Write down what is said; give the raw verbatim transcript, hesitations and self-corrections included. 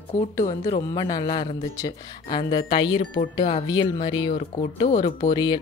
கூட்டு வந்து ரொம்ப நல்லா இருந்துச்சு. அந்த தயிர் போட்டு அவியல் மாதிரி ஒரு கூட்டு, ஒரு பொரியல்.